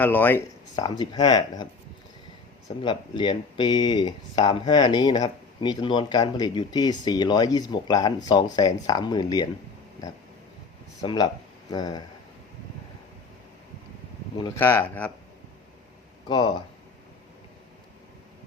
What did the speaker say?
2535 นะครับ สำหรับเหรียญปี 35 นี้นะครับ มีจำนวนการผลิตอยู่ที่ 426,230,000 เหรียญนะครับ สำหรับ มูลค่านะครับ ก็